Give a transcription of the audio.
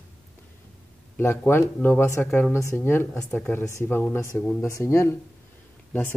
La cual no va a sacar una señal hasta que reciba una segunda señal. La